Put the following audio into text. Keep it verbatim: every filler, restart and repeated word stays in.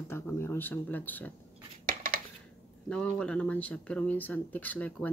Mata ko, meron siyang bloodshot. Nawawala naman siya, pero minsan takes like one.